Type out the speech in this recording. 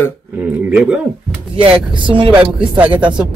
M byen pran w. Yeah, sou moun yo bay pou Christoo a gentan sou.